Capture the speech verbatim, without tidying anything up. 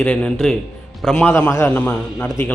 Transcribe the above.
என்று பிரமாதமாக நம்ம நடத்திக்கலாம்.